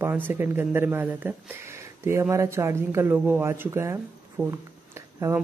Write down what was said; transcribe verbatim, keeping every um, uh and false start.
पाँच सेकंड के अंदर में आ जाता है। तो ये हमारा चार्जिंग का लोगो आ चुका है फ़ोन। अब हम।